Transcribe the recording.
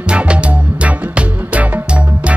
(no speech)